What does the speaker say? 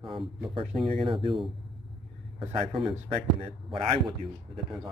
The first thing you're gonna do, aside from inspecting it, what I would do, it depends on